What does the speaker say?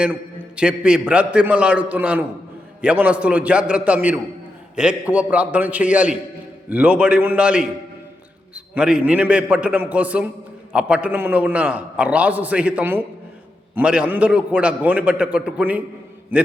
నేను చెప్పి బ్రతిమలాడుతున్నాను. యవనస్తులు జాగ్రత్త, మీరు ఎక్కువ ప్రార్థన చేయాలి, లోబడి ఉండాలి. మరి నినవే పట్టణం కోసం ఆ పట్టణంలో ఉన్న ఆ రాజు సహితము మరి అందరూ కూడా గోనెబట్ట కట్టుకుని.